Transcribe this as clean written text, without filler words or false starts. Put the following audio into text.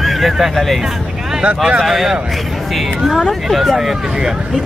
Y esta es la Lays. Vamos a ver si los identifican.